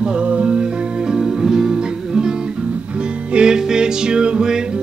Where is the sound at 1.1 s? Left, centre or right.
Centre.